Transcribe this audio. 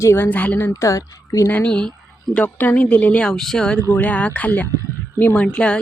जेवण झाल्यानंतर वीणाने डॉक्टरांनी दिलेले औषध गोळ्या खाल्ल्या. मी म्हटलं.